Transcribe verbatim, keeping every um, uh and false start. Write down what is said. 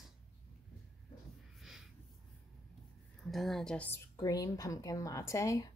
Doesn't that just scream pumpkin latte?